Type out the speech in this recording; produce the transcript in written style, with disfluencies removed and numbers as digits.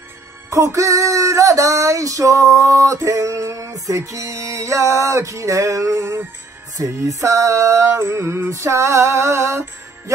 小倉大賞典関屋記念生産者。